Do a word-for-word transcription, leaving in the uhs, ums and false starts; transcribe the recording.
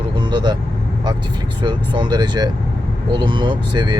Grubunda da aktiflik son derece olumlu seviye.